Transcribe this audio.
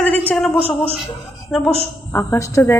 দিচ্ছে কেন? বসো বসো না, বসো। আকাশটা।